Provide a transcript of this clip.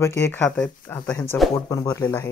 बाकी हे खात आहेत. आता ह्यांचं पोट पण भरलेलं आहे.